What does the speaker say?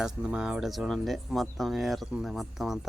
మా ఆవిడ చూడండి, మొత్తం ఏరుతుంది మొత్తం అంతా.